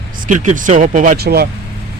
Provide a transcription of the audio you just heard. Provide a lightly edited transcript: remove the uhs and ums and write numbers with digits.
Скільки всього побачила.